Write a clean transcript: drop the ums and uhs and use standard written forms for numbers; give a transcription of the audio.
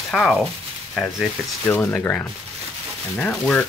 Tao as if it's still in the ground. And that works.